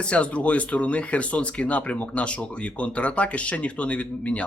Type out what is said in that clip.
А з другої сторони, Херсонський напрямок нашої контратаки ще ніхто не відміняв.